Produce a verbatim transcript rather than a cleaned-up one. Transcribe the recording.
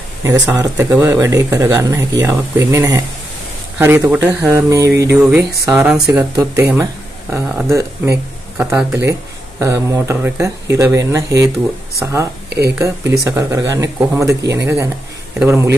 මේක සාර්ථකව වැඩේ කරගන්න හැකියාවක් වෙන්නේ නැහැ. හරි, එතකොට මේ වීඩියෝවේ සාරාංශය ගත්තොත් එහෙම අද මේ කතා කළේ මෝටර් එක හිර වෙන්න හේතුව සහ ඒක පිළිසකර කරගන්නේ කොහොමද කියන එක ගැන. එතකොට මුලින්